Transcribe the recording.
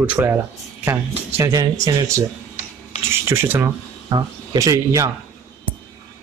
出来了。看，现在纸就是才能啊，也是一样。